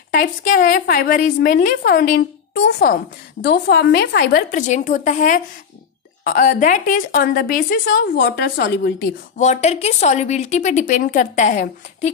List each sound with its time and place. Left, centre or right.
0.1 s a woman's voice: left
9.4 s a woman's voice: left